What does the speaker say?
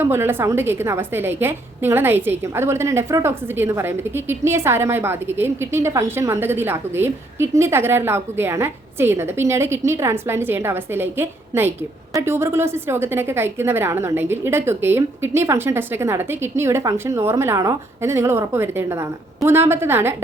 പോലുള്ള സൗണ്ട് കേൾക്കുന്ന അവസ്ഥയിലേക്ക് നിങ്ങളെ നയിച്ചേക്കും. അതുപോലെ തന്നെ നെഫ്രോടോക്സിസിറ്റി എന്ന് പറയുമ്പോഴത്തേക്ക് കിഡ്നിയെ സാരമായി ബാധിക്കുകയും കിഡ്നിൻ്റെ ഫംഗ്ഷൻ മന്ദഗതിയിലാക്കുകയും കിഡ്നി തകരാറിലാക്കുകയാണ് ചെയ്യുന്നത്. പിന്നീട് കിഡ്നി ട്രാൻസ്പ്ലാന്റ് ചെയ്യേണ്ട അവസ്ഥയിലേക്ക് നയിക്കും. ട്യൂബർകുലോസിസ് രോഗത്തിനൊക്കെ കഴിക്കുന്നവരാണെന്നുണ്ടെങ്കിൽ ഇടയ്ക്കൊക്കെയും കിഡ്നി ഫംഗ്ഷൻ ടെസ്റ്റൊക്കെ നടത്തി കിഡ്നിയുടെ ഫംഗ്ഷൻ നോർമലാണോ എന്ന് നിങ്ങൾ ഉറപ്പ് വരുത്തേണ്ടതാണ്. മൂന്നാമത്തതാണ്.